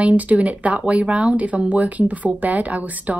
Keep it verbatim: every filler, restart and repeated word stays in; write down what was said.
Doing it that way round. If I'm working before bed, I will start.